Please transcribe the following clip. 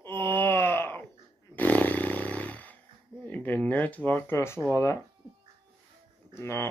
Oh. Ik ben net wakker geworden. Nou.